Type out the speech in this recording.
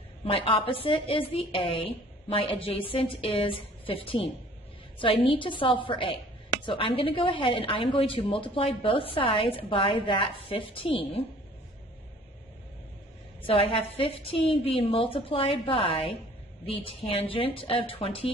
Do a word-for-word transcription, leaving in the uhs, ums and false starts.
My opposite is the A, my adjacent is fifteen. So I need to solve for A. So I'm gonna go ahead and I am going to multiply both sides by that fifteen. So I have fifteen being multiplied by the tangent of twenty.